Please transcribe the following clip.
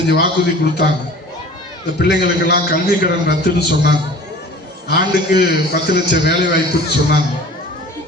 வாக்குறுதி கொடுத்தாங்க. இந்த பிள்ளைங்களுக்கெல்லாம் கல்வி கடன் ரத்துன்னு சொன்னாங்க. ஆண்டுக்கு 10 லட்சம் வேலை வாய்ப்புன்னு சொன்னாங்க.